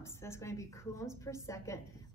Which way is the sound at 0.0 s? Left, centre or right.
Centre.